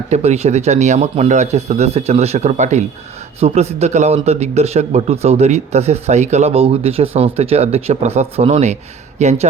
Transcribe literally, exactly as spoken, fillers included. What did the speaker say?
नाट्य परिषदेच्या नियामक मंडळाचे सदस्य चंद्रशेखर पाटील, सुप्रसिद्ध कलावंत दिग्दर्शक भटू चौधरी तसेच साईकला बहुउद्देशीय संस्थेचे अध्यक्ष प्रसाद सोनवणे यांच्या.